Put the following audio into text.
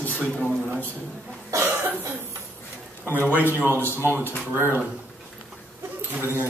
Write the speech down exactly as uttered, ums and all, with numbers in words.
Sleeping on me when I sleep. I'm going to waken you all in just a moment temporarily. Everything I